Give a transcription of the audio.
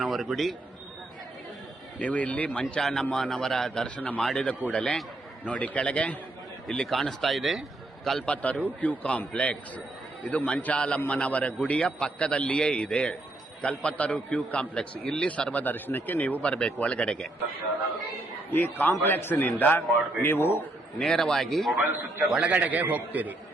ಅವರ ಗುಡಿ. ನೀವು ಇಲ್ಲಿ ಮಂಚಾಲಮ್ಮನವರ ದರ್ಶನ ಮಾಡಿದ ಕೂಡಲೇ ನೋಡಿ, ಕೆಳಗೆ ಇಲ್ಲಿ ಕಾಣಿಸ್ತಾ ಇದೆ ಕಲ್ಪತರು ಕ್ಯೂ ಕಾಂಪ್ಲೆಕ್ಸ್. ಇದು ಮಂಚಾಲಮ್ಮನವರ ಗುಡಿಯ ಪಕ್ಕದಲ್ಲಿಯೇ ಇದೆ ಕಲ್ಪತರು ಕ್ಯೂ ಕಾಂಪ್ಲೆಕ್ಸ್. ಇಲ್ಲಿ ಸರ್ವದರ್ಶನಕ್ಕೆ ನೀವು ಬರಬೇಕು ಒಳಗಡೆಗೆ. ಈ ಕಾಂಪ್ಲೆಕ್ಸ್ನಿಂದ ನೀವು ನೇರವಾಗಿ ಒಳಗಡೆಗೆ ಹೋಗ್ತೀರಿ.